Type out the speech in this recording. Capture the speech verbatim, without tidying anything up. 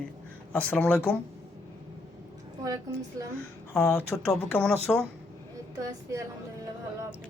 আসসালামু আলাইকুম। ওয়ালাইকুম আসসালাম। হ্যাঁ, ছোট্ট আপু, কেমন আছো? এই তো আছি আলহামদুলিল্লাহ ভালো, আপনি?